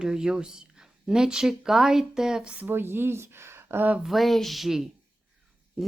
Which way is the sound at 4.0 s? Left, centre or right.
Centre.